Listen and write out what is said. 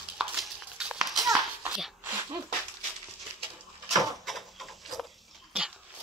Ya.